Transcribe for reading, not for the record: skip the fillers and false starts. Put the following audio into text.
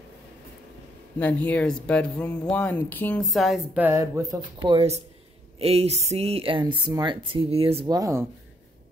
And then here's bedroom one, king size bed with, of course, AC and smart TV as well.